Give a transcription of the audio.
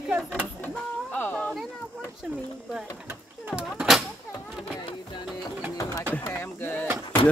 Because it's, no, they're not watching me, but you know, I'm like, okay. Yeah, you done it, and you're like, okay, I'm good.